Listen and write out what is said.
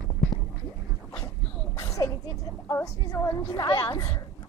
Sally sieht aus wie so ein Pferd.